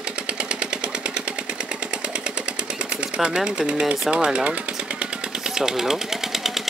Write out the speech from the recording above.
Puis tu te promènes d'une maison à l'autre sur l'eau.